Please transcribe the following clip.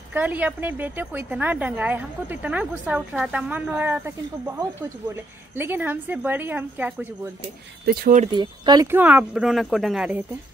कल ये अपने बेटे को इतना डंगाए, हमको तो इतना गुस्सा उठ रहा था, मन हो रहा था कि इनको बहुत कुछ बोले, लेकिन हमसे बड़ी हम क्या कुछ बोलते, तो छोड़ दिए। कल क्यों आप रौनक को डंगा रहे थे?